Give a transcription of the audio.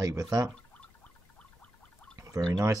With that. Very nice.